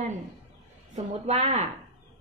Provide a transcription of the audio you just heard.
อน สมมุติว่า